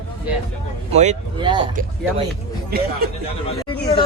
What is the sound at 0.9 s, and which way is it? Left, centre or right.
Speech, centre.